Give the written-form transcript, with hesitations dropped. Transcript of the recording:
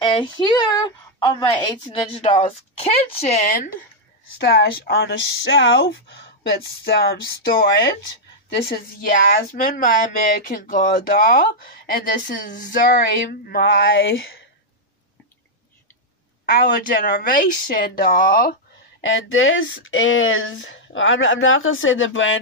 And here on my 18-inch doll's kitchen slash on a shelf with some storage. This is Yasmin, my American Girl doll, and this is Zuri, my Our Generation doll. And this is, I'm not going to say the brand.